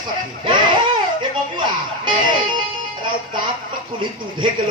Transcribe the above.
ए बबुआ, अरे दांत तो कुल्ही दूधे के।